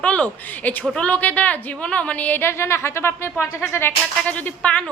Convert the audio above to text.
লোক, এই ছোট লোকের দ্বারা জীবনও মানে এটার জন্য হয়তো আপনি 50,000 1 লাখ টাকা যদি পানও।